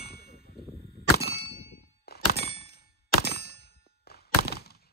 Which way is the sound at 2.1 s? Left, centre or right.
Left.